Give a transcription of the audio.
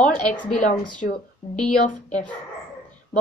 All x belongs to D of f.